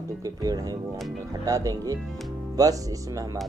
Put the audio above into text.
के पेड़ हैं वो हम हटा देंगे। बस इसमें हम।